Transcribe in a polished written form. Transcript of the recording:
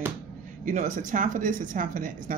You know, it's a time for this, a time for that. It's not.